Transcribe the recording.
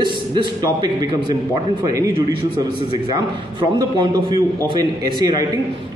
This topic becomes important for any judicial services exam from the point of view of an essay writing.